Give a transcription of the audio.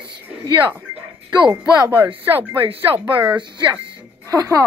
Yeah. Go forward, Subway Surfers, yes. Haha.